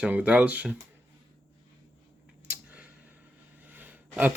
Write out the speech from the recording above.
Ciąg dalszy. A